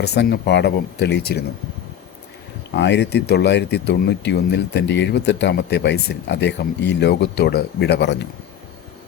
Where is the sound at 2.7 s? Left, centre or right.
Left.